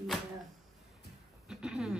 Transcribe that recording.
Yeah.